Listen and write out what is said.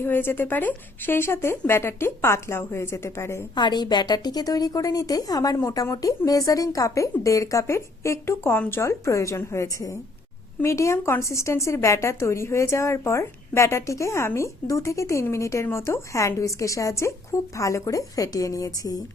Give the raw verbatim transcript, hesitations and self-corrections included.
হয়ে যেতে পারে, সেই সাথে ব্যাটারটি পাতলাও হয়ে যেতে পারে। আর এই ব্যাটারটিকে তৈরি করে নিতে আমার মোটামুটি মেজারিং কাপে দেড় কাপের একটু কম জল প্রয়োজন হয়েছে। মিডিয়াম কনসিস্টেন্সির ব্যাটার তৈরি হয়ে যাওয়ার পর ব্যাটারটিকে আমি দু থেকে তিন মিনিটের মতো হ্যান্ড হুইস্কের সাহায্যে খুব ভালো করে ফেটিয়ে নিয়েছি।